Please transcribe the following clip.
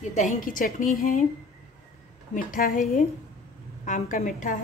ये दही की चटनी है, मिठा है, ये आम का मिठा है।